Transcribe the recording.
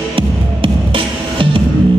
(no speech)